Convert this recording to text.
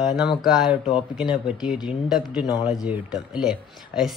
നമുക്ക് ആ ടോപ്പിക്കിനെ പറ്റി ഒരു ഇൻഡെപ്ത് നോളജ് കിട്ടും, അല്ലേ?